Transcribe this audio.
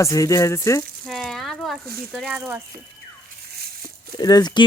আছে, এই দেখা যাচ্ছে। হ্যাঁ, আরো আছে, ভিতরে আরো আছে। এটা কি?